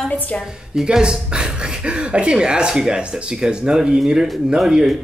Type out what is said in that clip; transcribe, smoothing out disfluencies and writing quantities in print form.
It's Jen. You guys, I can't even ask you guys this because none of you are.